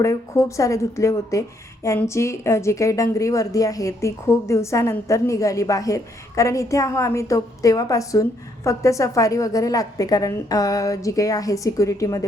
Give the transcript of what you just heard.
खूप सारे धुतले होते. यांची जी काही डंगरी वर्दी आहे ती खूप दिवसानंतर निघाली बाहेर, कारण इथे आहो आम्ही तो तेव्हापासून फक्त सफारी वगैरे लागते, कारण जी काही आहे सिक्युरिटीमध्ये.